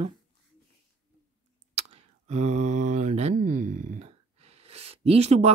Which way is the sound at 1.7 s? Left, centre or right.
Right.